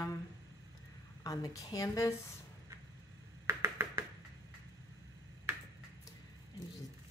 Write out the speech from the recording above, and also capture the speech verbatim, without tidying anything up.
On the canvas and just